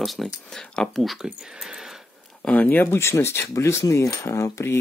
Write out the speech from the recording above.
Красной опушкой. Необычность блесны при